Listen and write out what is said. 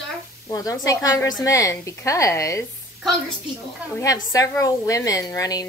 Well, don't say congressmen because... Congresspeople. We have several women running